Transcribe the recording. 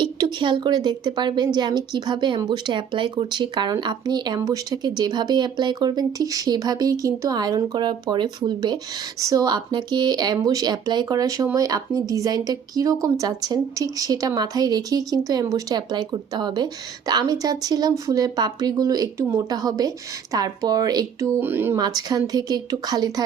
একটু খেয়াল করে দেখতে পারবেন যে আমি কিভাবে অ্যাম্বুশটা অ্যাপ্লাই করছি, কারণ আপনি অ্যাম্বুশটাকে যেভাবেই অ্যাপ্লাই করবেন ঠিক সেভাবেই কিন্তু আয়রন করার পরে ফুলবে। সো আপনাকে অ্যাম্বুশ অ্যাপ্লাই করার সময় আপনি ডিজাইনটা কীরকম চাচ্ছেন ঠিক সেটা মাথায় রেখেই কিন্তু অ্যাম্বুশটা অ্যাপ্লাই করতে হবে। তা আমি চাচ্ছিলাম ফুলের পাপড়িগুলো একটু মোটা হবে, তারপর একটু মাঝখান থেকে একটু খালি।